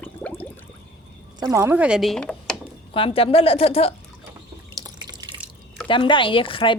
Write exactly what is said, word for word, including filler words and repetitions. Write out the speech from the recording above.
สมองไม่ค่อยจะดี ความจำได้เลอะเทอะเทอะจำได้อย่างเดียวใคร